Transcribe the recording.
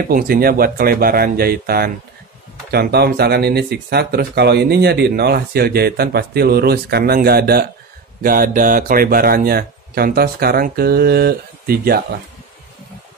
Fungsinya buat kelebaran jahitan. Contoh misalkan ini zigzag, terus kalau ininya di 0 hasil jahitan pasti lurus karena nggak ada kelebarannya. Contoh sekarang ke 3 lah.